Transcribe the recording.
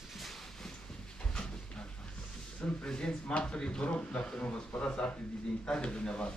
Așa. Sunt prezenți martorii, vă rog, dacă nu vă supărați, acte de identitate dumneavoastră.